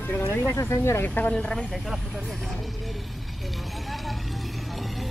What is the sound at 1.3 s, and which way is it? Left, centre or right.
Speech, centre.